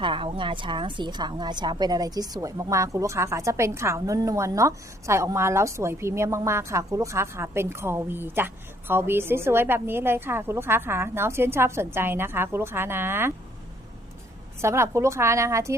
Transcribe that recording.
ขาวงาช้าง สีขาวงาช้างเป็นอะไรที่สวยมากๆคุณลูกค้าค่ะจะเป็นขาวนวลๆเนาะใส่ออกมาแล้วสวยพรีเมียมมากๆค่ะ คุณลูกค้าค่ะเป็นคอวีจ้ะคอวีสวยๆแบบนี้เลยค่ะ คุณลูกค้าค่ะเนาะชื่นชอบสนใจนะคะ คุณลูกค้านะ สำหรับคุณลูกค้านะคะที่